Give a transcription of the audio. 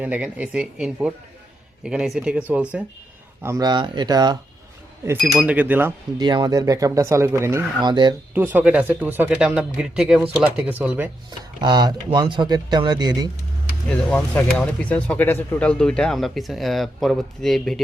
দেখেন AC input, এখানে AC থেকে চলছে। আমরা এটা এসি বন্ধ করে দিলাম, দিয়ে আমাদের ব্যাকআপটা চালু করে নিই। আমাদের টু সকেট আছে, টু সকেটে আমরা গ্রিড থেকে এবং সোলার থেকে চলবে। আর ওয়ান সকেটটা আমরা দিয়ে দিই। এই যে ওয়ান সকেট, আমাদের পিছনে সকেট আছে টোটাল দুইটা। আমরা পিছনে পরবর্তীতে ভিডিও।